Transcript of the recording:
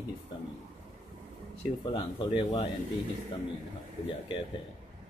ฮิสตามีน ชื่อฝรั่งเขาเรียกว่าแอนตี้ฮิสตามีนนะครับคือยาแก้แพ้